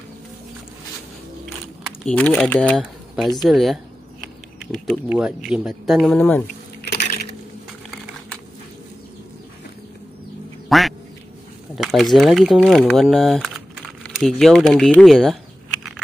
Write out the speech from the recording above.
Ini ada puzzle ya, untuk buat jembatan teman-teman. Ada puzzle lagi teman-teman, warna hijau dan biru ya lah.